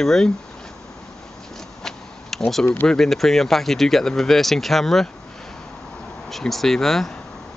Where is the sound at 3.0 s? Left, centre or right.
Centre.